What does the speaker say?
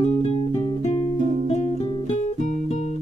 (no speech)